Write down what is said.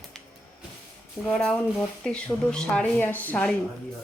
Godown ভর্তি শুধু শাড়ি আর শাড়ি।